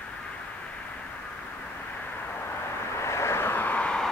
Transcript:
(no speech)